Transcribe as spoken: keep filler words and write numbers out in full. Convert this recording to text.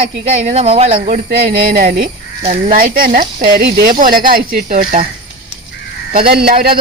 ആക്കി കഴിഞ്ഞ് നമ്മ വളം കൊടുത്തു കഴിഞ്ഞ് കഴിഞ്ഞാല് നന്നായിട്ട് തന്നെ പേര ഇതേപോലെ കായ്ച്ചിട്ടു കേട്ടാ. അപ്പൊ അതെല്ലാവരും അത്.